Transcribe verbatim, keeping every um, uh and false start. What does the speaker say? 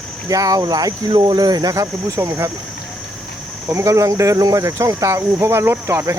ยาวหลายกิโลเลยนะครับคุณผู้ชมครับ ผมกำลังเดินลงมาจากช่องตาอู เพราะว่ารถจอดไว้